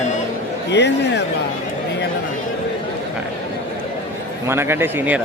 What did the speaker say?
ఏం సీనియర్ బా, నీకంటే? మనకంటే సీనియర్.